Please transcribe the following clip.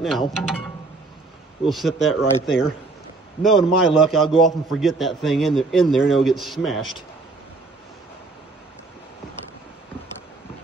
Now, we'll set that right there. Knowing my luck, I'll go off and forget that thing in there and it'll get smashed.